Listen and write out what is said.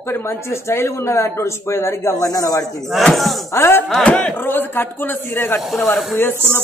ఒకటి మంచి స్టైల్ ఉన్న దాంట్లో ఒడిసిపోయేదానికి అవన్నీ పడుతుంది. రోజు కట్టుకున్న సీరే కట్టుకునే వరకు, వేసుకున్న.